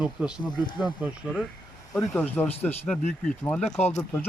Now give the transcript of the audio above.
Noktasına dökülen taşları Haritacılar sitesine büyük bir ihtimalle kaldırtacak.